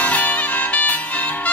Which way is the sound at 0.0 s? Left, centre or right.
Left.